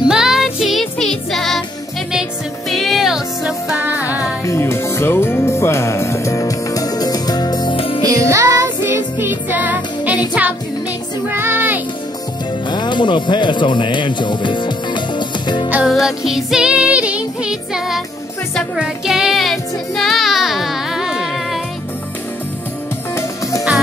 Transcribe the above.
Munchie's Pizza, it makes him feel so fine. Feels so fine. He loves his pizza, and he chops and makes it right. I'm gonna pass on the anchovies. Oh, look, he's eating pizza for supper again tonight.